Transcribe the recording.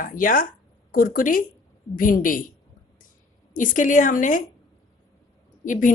या कुरकुरी भिंडी। इसके लिए हमने ये भिंडी।